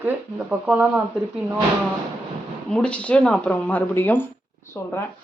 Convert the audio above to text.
இந்த பக்கம்லாம் நான் திருப்பி இன்னும் முடிச்சுட்டு நான் அப்புறம் மறுபடியும் சொல்கிறேன்.